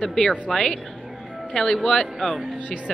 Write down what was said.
The beer flight. Kelly, what? Oh, she's